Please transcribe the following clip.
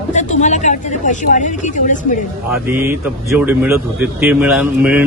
तर तुम्हाला काय वाटतं, ते पैसे वाढेल की तेवढेच मिळेल? आधी तर जेवढे मिळत होते ते मिळणं.